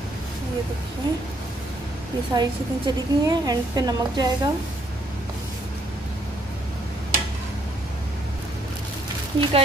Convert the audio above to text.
ये देखिए, ये सारी चीज़ें चली गई हैं। एंड पे नमक जाएगा। ये।